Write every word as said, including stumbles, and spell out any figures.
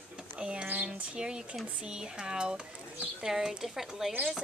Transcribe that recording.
And here you can see how there are different layers.